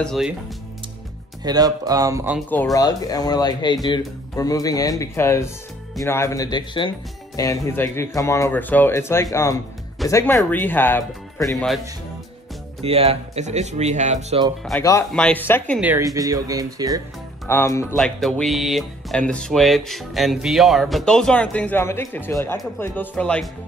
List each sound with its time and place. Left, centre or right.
0.0 s speech: centre
1.4 s speech: centre
12.8 s speech: centre
14.6 s speech: centre
17.5 s speech: centre